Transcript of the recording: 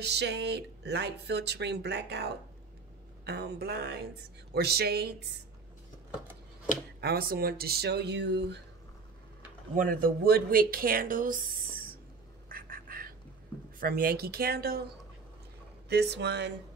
Shade light filtering blackout blinds or shades. I also want to show you one of the Woodwick candles from Yankee Candle. This one